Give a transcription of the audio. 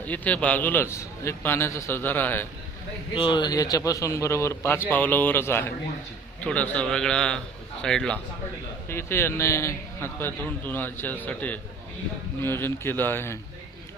इथे बाजूलाच एक पाण्याचा सजारा आहे, जो याच्यापासून बरोबर 5 पावलावरच आहे, थोडासा वेगळ्या साईडला. इथे यांनी हातपाय तोंड धुण्याच्यासाठी नियोजन केलं आहे.